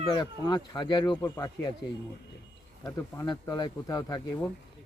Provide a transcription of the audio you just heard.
5000-এর ওপর পাখি আছে এই মুহূর্তে। তা তো পানার তলায় কোথাও থাকে এবং।